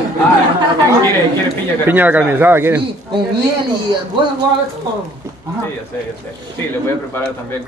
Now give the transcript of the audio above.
Ah, quiere piña caramelizada. Piña caramelizada, quiere. Sí, con miel y bueno, voy a ver todo. Ajá. Sí, yo sé, yo sé. Sí, le voy a preparar también.